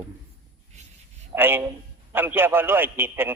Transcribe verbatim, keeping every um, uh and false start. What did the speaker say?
ไอ้น้ำเชี่ยพอรวยขีดเส้น